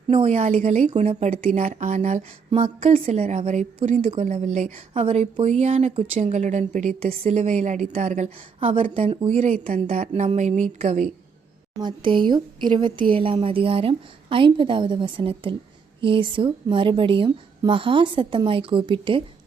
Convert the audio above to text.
நோயாளிகளை குணப்படுத்தினார். ஆனால் மக்கள் சிலர் அவரை புரிந்து கொள்ளவில்லை. அவரை பொய்யான குற்றங்களுடன் பிடித்து சிலுவையில் அடித்தார்கள். அவர் தன் உயிரை தந்தார் நம்மை மீட்கவே. மத்தேயு 27ஆம் அதிகாரம் 50வது வசனத்தில் இயேசு மறுபடியும் மகா சத்தமாய் கூப்பிட்டு